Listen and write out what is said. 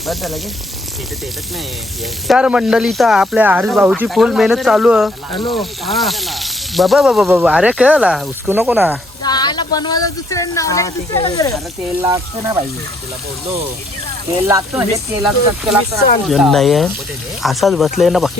बस झालं की? तर मंडळी, तर आपल्या हरीश भाऊची फुल मेहनत चालू आहे. हॅलो, हा बाबा बाबा बाबा, अरे कळला उसको नको ना. जायला बनवायला दुसऱ्या नाव. अरे तेल लागतं ना भाई, तुला बोललो तेल लागतं म्हणजे तेलाचं चटकं लागतं ना. नाही, असाच बसले ना बाकी.